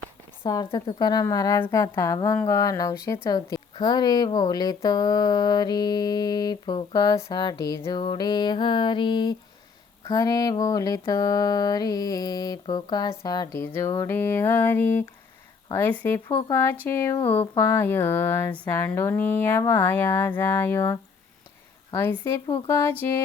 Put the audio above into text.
सार्थ तुकाराम महाराज गाथा अभंग 934. खरे बोले तरी फुकासाठी जोडे हरी, खरे बोले तरी फुकासाठी जोडे हरी. ऐसे फुकाचे उपाय सांडोनिया वाया जाय, ऐसे फुकाचे.